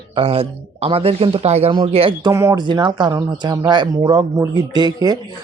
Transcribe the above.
আমাদের কিন্তু টাইগার মুরগি একদম অরিজিনাল, কারণ হচ্ছে আমরা মোরগ মুরগি দেখে।